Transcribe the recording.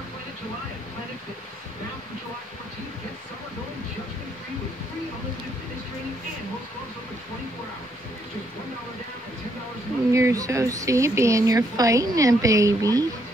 You're so sleepy and you're fighting it, baby.